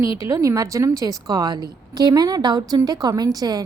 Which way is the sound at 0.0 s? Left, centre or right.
Right.